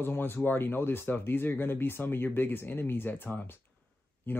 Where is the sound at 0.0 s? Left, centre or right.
Left.